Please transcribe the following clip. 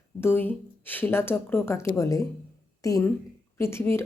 2. শিলাচক্র কাকে বলে? 3. পৃথিবীর